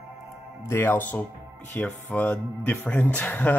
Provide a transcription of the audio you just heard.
They also have different